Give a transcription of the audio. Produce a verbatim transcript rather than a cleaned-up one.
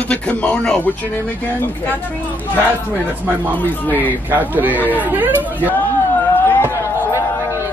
The kimono. What's your name again? Catherine. Catherine. That's my mommy's name. Catherine. Really? Yeah.